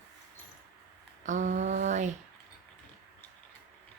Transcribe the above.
โอ้ย